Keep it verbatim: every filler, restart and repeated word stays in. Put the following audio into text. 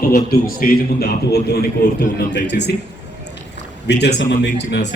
ఆపవద్దు, stage ముందు ఆపవద్దు అని కోరుతూ ఉన్నాం దయచేసి. విద్యకు సంబంధించిన.